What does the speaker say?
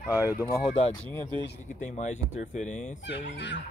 Ah, eu dou uma rodadinha, vejo o que que tem mais de interferência e